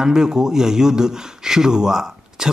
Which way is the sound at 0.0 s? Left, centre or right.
Centre.